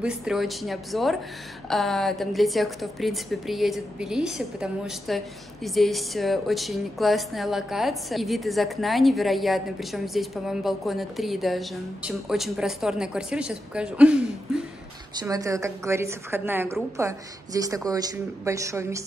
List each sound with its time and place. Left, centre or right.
0.0 s a woman's voice: centre